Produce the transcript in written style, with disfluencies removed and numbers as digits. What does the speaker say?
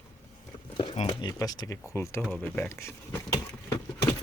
এই পাশ থেকে খুলতে হবে ব্যাগ।